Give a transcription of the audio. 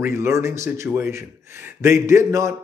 Relearning situation. They did not